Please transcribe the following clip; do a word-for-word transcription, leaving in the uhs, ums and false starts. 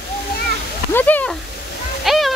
Mateo.